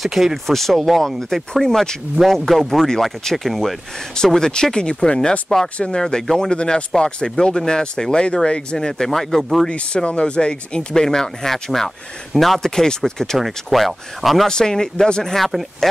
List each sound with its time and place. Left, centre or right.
0.0 s speech: centre
0.5 s speech: centre; by 5.3 s left
5.5 s speech: centre
9.7 s speech: left; by 13.4 s centre
13.4 s speech: centre
14.5 s speech: centre
15.3 s speech: centre